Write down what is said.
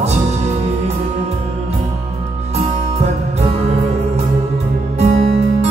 But